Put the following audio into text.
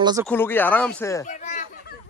Se khulugi aram se.